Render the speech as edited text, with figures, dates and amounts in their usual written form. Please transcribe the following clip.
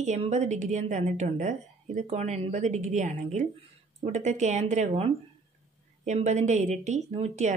80 degree എന്ന് തന്നിട്ടുണ്ട്. ഇത് കോൺ 80 ഡിഗ്രി ആണെങ്കിൽ ഇവിടുത്തെ കേന്ദ്രകോൺ 80-ന്റെ ഇരട്ടി 160.